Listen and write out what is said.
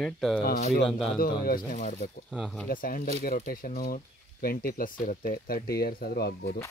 ಶ್ರೀಗಂಧ ಅಂತ ಯೋಚನೆ ಮಾಡಬೇಕು. ಈಗ ಸ್ಯಾಂಡಲ್ಗೆ ರೊಟೇಷನ್ನು 20+ ಇರುತ್ತೆ, 30 ಇಯರ್ಸ್ ಆದರೂ ಆಗ್ಬೋದು.